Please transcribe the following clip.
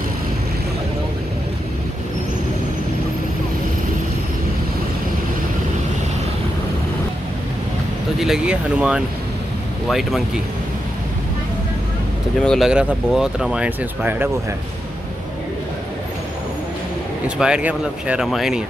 तो जी लगी है हनुमान वाइट मंकी। तो जो मेरे को लग रहा था बहुत रामायण से इंस्पायर्ड है, वो है। इंस्पायर्ड क्या मतलब शायद रामायण ही है।